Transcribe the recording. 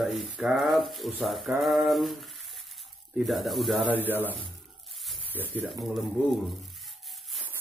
Ikat, usahakan tidak ada udara di dalam, ya, tidak menggelembung.